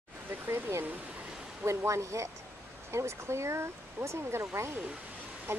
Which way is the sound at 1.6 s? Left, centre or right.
Right.